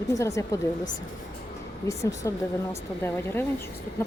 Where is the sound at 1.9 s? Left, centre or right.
Centre.